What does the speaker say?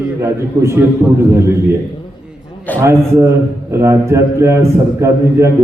राजकोषीय तूट झालेली आहे. आज राज्यातल्या सरकारने ज्या